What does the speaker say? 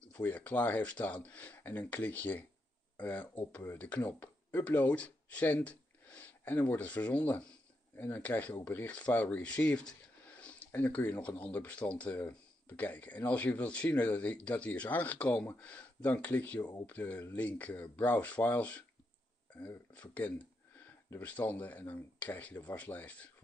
voor je klaar heeft staan. En dan klik je op de knop Upload, Send en dan wordt het verzonden. En dan krijg je ook bericht "File received". En dan kun je nog een ander bestand bekijken. En als je wilt zien dat hij is aangekomen, dan klik je op de link Browse Files, verken de bestanden en dan krijg je de waslijst.